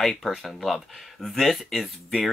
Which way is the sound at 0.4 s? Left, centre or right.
Centre.